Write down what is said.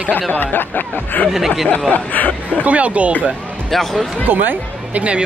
Ik in de war. Nu ben ik in de war. Kom je ook golfen? Ja, goed. Kom mee. Ik neem je.